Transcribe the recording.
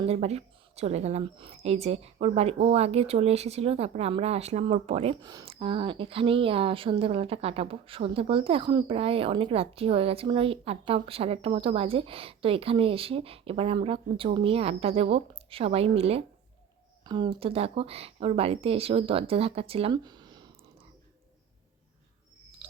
বাড়ি চলে গেলাম। এই যে ওর বাড়ি, ও আগে চলে এসেছিলো, তারপরে আমরা আসলাম ওর পরে। এখানেই সন্ধেবেলাটা কাটাবো। সন্ধে বলতে এখন প্রায় অনেক রাত্রি হয়ে গেছে, মানে ওই 8টা 8:30 মতো বাজে। তো এখানে এসে এবার আমরা জমিয়ে আড্ডা দেবো সবাই মিলে। তো দেখো ওর বাড়িতে এসে ওর দরজা ধাক্কাচ্ছিলাম।